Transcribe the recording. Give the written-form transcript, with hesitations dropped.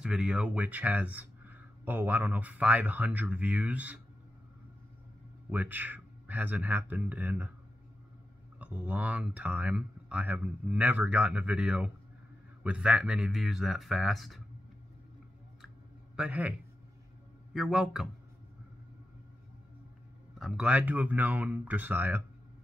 Video, which has, oh, I don't know, 500 views, which hasn't happened in a long time. I have never gotten a video with that many views that fast. But hey, you're welcome. I'm glad to have known Josiah.